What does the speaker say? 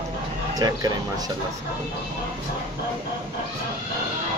Check करें माशाल्लाह से।